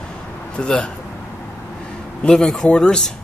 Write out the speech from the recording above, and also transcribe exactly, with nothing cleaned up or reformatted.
To the living quarters.